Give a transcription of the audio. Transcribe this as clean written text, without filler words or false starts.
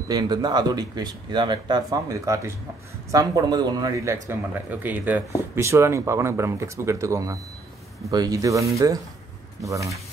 Plane இருந்தால் அதோட equation. இதான் வெக்டார் ஃபார்ம், இது Cartesian form. Some போடும்போது ஒன்று ஒன்றா டீட்டெயிலாக எக்ஸ்பிளைன் பண்ணுறேன். ஓகே, இதை விஷுவலாக நீங்கள் பார்க்கணும். இப்போ நம்ம டெக்ஸ்ட் புக் எடுத்துக்கோங்க. இப்போ இது வந்து பாருங்கள்.